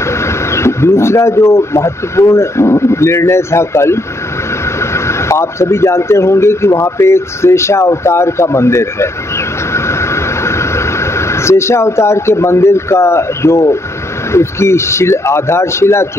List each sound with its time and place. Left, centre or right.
0.0 s speech: left
9.8 s vehicle: left
14.3 s speech: left